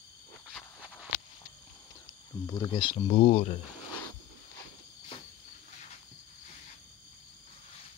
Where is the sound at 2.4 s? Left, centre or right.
Centre.